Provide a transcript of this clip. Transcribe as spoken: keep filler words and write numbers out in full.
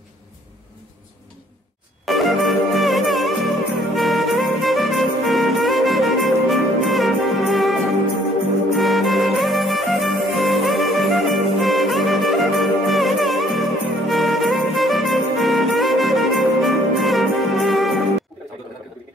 (no speech)